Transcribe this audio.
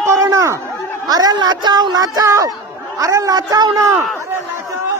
করো না, আরে লাচাও লাচাও, আরে লাচাও না।